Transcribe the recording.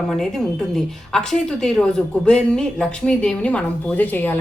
అనేది ఉంటుంది. అక్షయ తృతీయ రోజు కుబేరుని, లక్ష్మీదేవిని మనం పూజ చేయాలి.